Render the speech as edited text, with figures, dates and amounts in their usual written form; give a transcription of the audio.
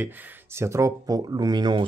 Sia troppo luminoso.